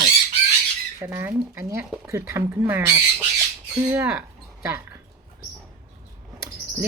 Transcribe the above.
ฉะนั้นอันเนี้ยคือทำขึ้นมา เพื่อจะ เรี